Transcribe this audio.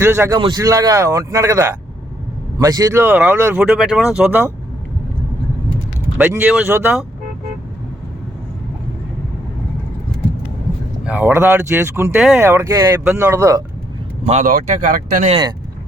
చక్కగా ముస్లింలాగా ఉంటున్నాడు కదా, మసీదులో రాముల వారి ఫోటో పెట్టమని చూద్దాం, భజన చేయమని చూద్దాం. ఎవరిదాడు చేసుకుంటే ఎవరికి ఇబ్బంది ఉండదు. మాదొకటే కరెక్ట్ అని.